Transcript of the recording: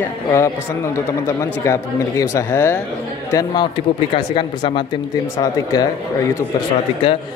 Pesan untuk teman-teman jika memiliki usaha dan mau dipublikasikan bersama tim-tim Salatiga, YouTuber Salatiga,